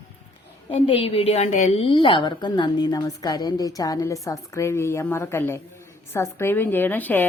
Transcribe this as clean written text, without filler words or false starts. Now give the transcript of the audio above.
എന്റെ ഈ വീഡിയോ കണ്ട എല്ലാവർക്കും നന്ദി, നമസ്കാരം. എന്റെ ഈ ചാനൽ സബ്സ്ക്രൈബ് ചെയ്യാൻ മറക്കല്ലേ. സബ്സ്ക്രൈബും ചെയ്യണം, ഷെയർ.